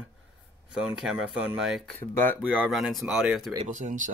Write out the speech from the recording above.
Phone camera, phone mic, but we are running some audio through Ableton, so.